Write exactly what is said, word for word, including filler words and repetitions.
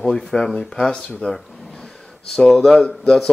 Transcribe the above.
Holy Family passed through there. So that that's.